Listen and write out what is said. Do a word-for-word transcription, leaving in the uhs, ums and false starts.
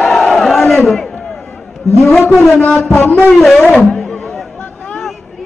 రాలేదు. యువకులు నా తమ్ముళ్ళు.